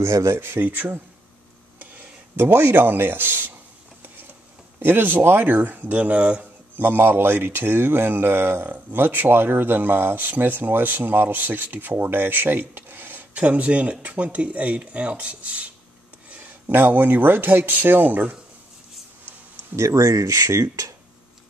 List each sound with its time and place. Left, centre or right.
0.0 s speech: right
0.4 s speech: right
2.3 s speech: right
4.7 s speech: right; by 6.4 s centre
6.8 s speech: right
13.3 s speech: right
16.6 s speech: right
19.7 s speech: right